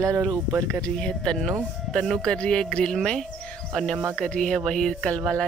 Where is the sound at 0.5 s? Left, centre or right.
Right.